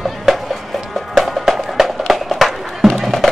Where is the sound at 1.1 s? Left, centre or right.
Centre.